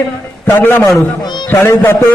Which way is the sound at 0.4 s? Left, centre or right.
Left.